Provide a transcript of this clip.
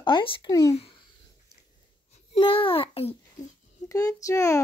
Ice cream. No. Good job.